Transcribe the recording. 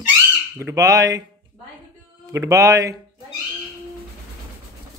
Good bye. Good bye.